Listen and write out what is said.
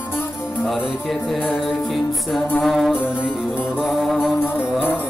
Harekete kimse mani olamaz.